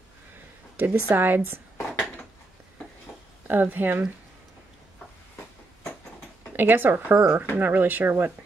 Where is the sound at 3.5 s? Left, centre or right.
Right.